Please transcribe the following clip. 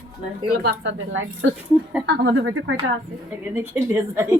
এগুলো বাচ্চাদের লাইট, আমাদের বাড়িতে কয়টা আছে? এখানে খেলে যাই।